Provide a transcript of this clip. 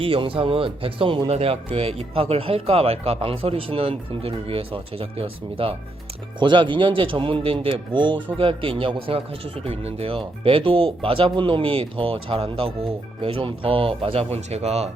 이 영상은 백석문화대학교에 입학을 할까 말까 망설이시는 분들을 위해서 제작되었습니다. 고작 2년제 전문대인데 뭐 소개할 게 있냐고 생각하실 수도 있는데요. 매도 맞아본 놈이 더 잘 안다고 매 좀 더 맞아본 제가